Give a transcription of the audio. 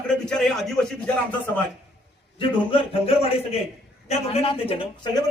बिचार हे आदिवासी बिचारा आमचा समाज, जे डोंगर धनगरवाडे सगळे, त्या लोकांनी त्याच्या सगळे.